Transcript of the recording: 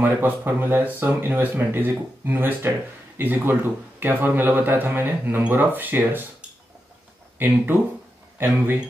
हमारे पास फॉर्मूला है sum investment is invested is equal to, क्या फॉर्मूला बताया था मैंने, number of shares into MV।